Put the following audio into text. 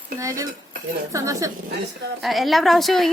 എന്നാലും സന്തോഷം. എല്ലാ പ്രാവശ്യവും.